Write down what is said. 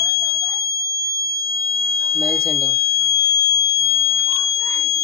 Mail sending.